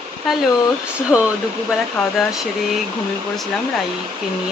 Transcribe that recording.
Hello, so দুপুরবেলা খাওয়া দাওয়া সেরে ঘুমিয়ে পড়েছিলাম রাইকে নিয়ে।